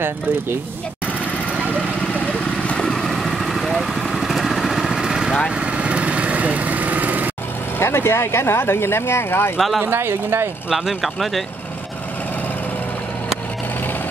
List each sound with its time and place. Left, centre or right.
2.1 s vehicle: left; by 5.4 s centre
5.5 s vehicle: right
7.8 s speech: left
9.8 s speech: right
10.7 s speech: centre